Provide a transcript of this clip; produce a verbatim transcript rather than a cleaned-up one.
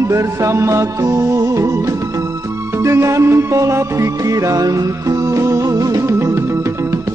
Bersamaku dengan pola pikiranku.